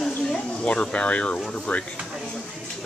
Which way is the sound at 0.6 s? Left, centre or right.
Left.